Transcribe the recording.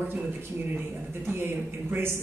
Working with the community and that the DA embraces.